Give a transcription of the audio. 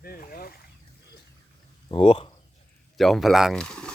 โอ้โห จอมพลัง